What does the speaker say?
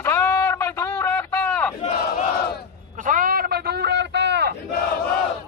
کسان مزدور ایکتا زندہ باد۔ کسان مزدور ایکتا زندہ باد۔